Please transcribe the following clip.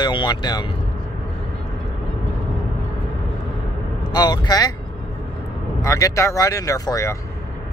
Want them. Okay. I'll get that right in there for you.